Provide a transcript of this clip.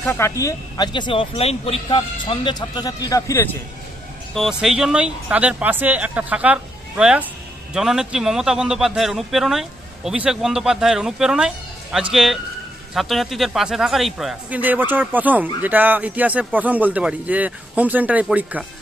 কাটিয়ে আজকে সেই অফলাইন পরীক্ষার ছন্দে ছাত্রছাত্রীরা ফিরেছে। তো সেই জন্যই তাদের পাশে একটা থাকার প্রয়াস জননেত্রী মমতা বন্দ্যোপাধ্যায়ের অনুপ্রেরণায়, অভিষেক বন্দ্যোপাধ্যায়ের অনুপ্রেরণায় আজকে ছাত্রছাত্রীদের পাশে থাকার এই প্রয়াস। কিন্তু এবছর প্রথম, যেটা ইতিহাসে প্রথম বলতে পারি যে হোম সেন্টারে পরীক্ষা।